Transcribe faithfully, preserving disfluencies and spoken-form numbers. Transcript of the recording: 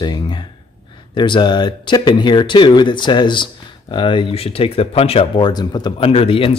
There's a tip in here too that says uh, you should take the punch-out boards and put them under the inside.